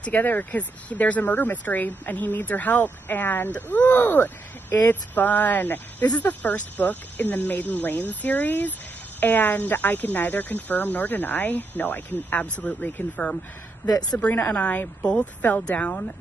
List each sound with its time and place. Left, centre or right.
0.0 s speech: left